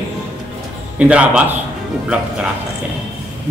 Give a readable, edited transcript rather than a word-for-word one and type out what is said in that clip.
इंदिरा आवास उपलब्ध करा सकें।